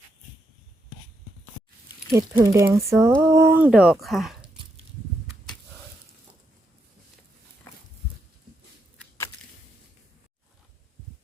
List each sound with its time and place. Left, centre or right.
2.1 s speech: centre